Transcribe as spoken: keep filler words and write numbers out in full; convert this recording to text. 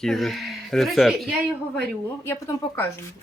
Рецепт. Коротше, я його варю, я потім покажу.